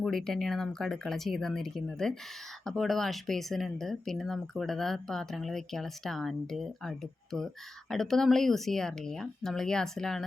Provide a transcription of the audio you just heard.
കൂടിയിട്ട് തന്നെയാണ് നമുക്ക് അടുക്കള ചെയ്ത് തന്നിരിക്കുന്നത്. അപ്പോൾ ഇവിടെ വാഷ് ബേസിനുണ്ട്. പിന്നെ നമുക്കിവിടെ പാത്രങ്ങൾ വെക്കാനുള്ള സ്റ്റാൻഡ്, അടുപ്പ് നമ്മൾ യൂസ് ചെയ്യാറില്ല, നമ്മൾ ഗ്യാസിലാണ്.